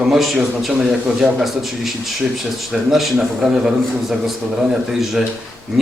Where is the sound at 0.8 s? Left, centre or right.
Centre.